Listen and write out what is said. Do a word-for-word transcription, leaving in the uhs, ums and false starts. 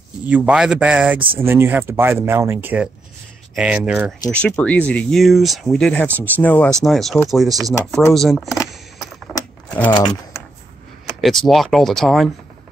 You buy the bags and then you have to buy the mounting kit, and they're, they're super easy to use. We did have some snow last night, so hopefully this is not frozen. Um, it's locked all the time.